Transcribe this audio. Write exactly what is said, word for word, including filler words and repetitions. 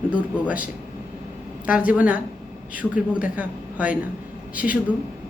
দূরপ্রবাসে। তার জীবনে আর সুখের মুখ দেখা হয় না, সে শুধু।